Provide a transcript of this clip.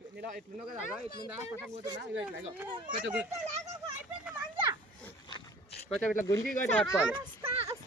ఇలా ఇట్లున్నావు కదా, అగో ఇట్లుందా, పట్టం పోతుందా? ఇగో ఇట్లా, ఇగో. కొంచెం ఇట్లా గుంజి ఇగో ఇట్లా పట్టుకోవాలి.